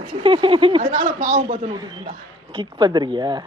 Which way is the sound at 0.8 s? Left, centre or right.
Right.